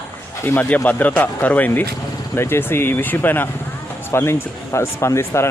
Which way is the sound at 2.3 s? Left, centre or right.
Left.